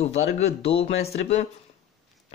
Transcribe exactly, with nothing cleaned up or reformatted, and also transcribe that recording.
तो वर्ग दो में सिर्फ।